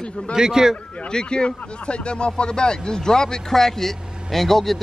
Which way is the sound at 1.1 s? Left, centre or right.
Left.